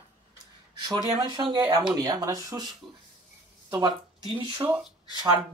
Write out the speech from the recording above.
সোডিয়ামের সঙ্গে অ্যামোনিয়া মানে শুষ্ক তোমার 360।